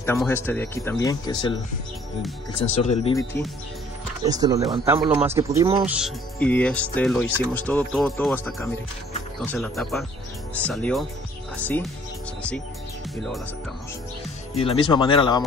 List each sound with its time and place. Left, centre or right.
0.0 s speech: centre
2.8 s speech: centre
4.2 s speech: centre
14.5 s speech: centre